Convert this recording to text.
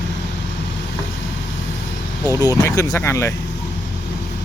โอ้ดูดไม่ขึ้นสักอันเลย